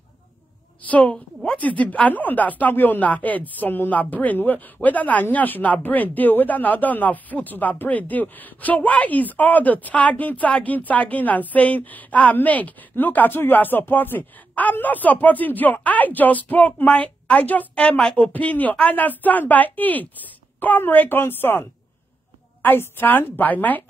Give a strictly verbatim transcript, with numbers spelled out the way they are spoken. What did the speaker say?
So what is the, I don't understand where on our head, some on our brain, whether na nyash on our brain deal, whether na other on our foot on our brain deal. So why is all the tagging, tagging, tagging and saying, ah, Meg, look at who you are supporting? I'm not supporting Dion. I just spoke my, I just air my opinion and I stand by it. Come rain, come sun. I stand by my